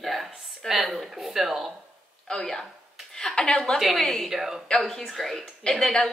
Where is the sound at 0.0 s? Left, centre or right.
Centre.